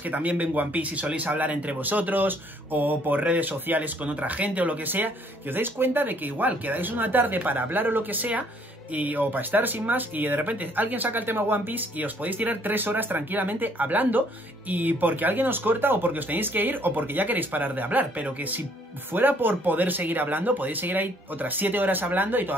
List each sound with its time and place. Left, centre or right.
0.0 s a man's voice: right